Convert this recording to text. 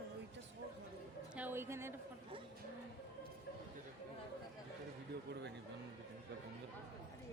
হ্যাঁ, ওইখানে একটা ফটো। ভিতরে ভিডিও করবে নি, বন্ধ।